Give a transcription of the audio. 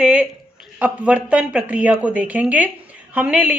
अपवर्तन प्रक्रिया को देखेंगे। हमने